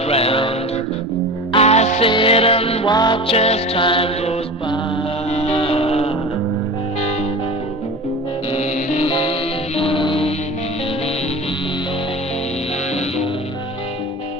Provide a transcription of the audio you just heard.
Round. I sit and watch as time goes by.